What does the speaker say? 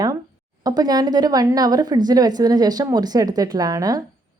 അപ്പോൾ ഞാനിതൊരു 1 അവർ ഫ്രിഡ്ജിൽ വെച്ചതിന് ശേഷം മുറിച്ചെടുത്തിട്ടുള്ളതാണ്.